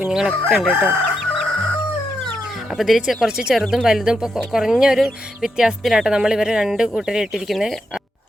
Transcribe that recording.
കുഞ്ഞുങ്ങളൊക്കെ ഉണ്ട് കേട്ടോ. അപ്പോൾ ഇതിൽ കുറച്ച് ചെറുതും വലുതും ഇപ്പോൾ കുറഞ്ഞൊരു വ്യത്യാസത്തിലാട്ടോ നമ്മൾ ഇവരെ രണ്ട് കൂട്ടരെ ഇട്ടിരിക്കുന്നത്.